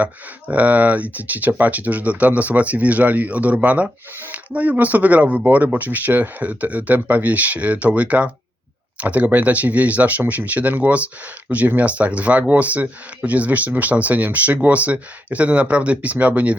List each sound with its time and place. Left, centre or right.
0.0 s speech: right